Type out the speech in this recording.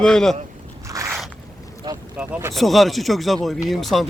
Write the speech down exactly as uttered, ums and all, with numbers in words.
Böyle. Sokar için çok güzel boy. Bir yirmi santim.